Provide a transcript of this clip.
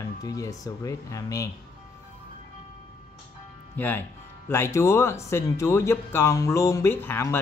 Chúa Giêsu Christ. Amen. Rồi, lạy Chúa, xin Chúa giúp con luôn biết hạ mình.